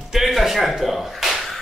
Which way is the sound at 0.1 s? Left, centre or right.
Centre.